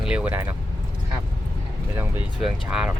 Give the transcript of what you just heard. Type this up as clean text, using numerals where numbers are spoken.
เร็วก็ได้เนาะ ครับ ไม่ต้องไปเฟืองช้าหรอก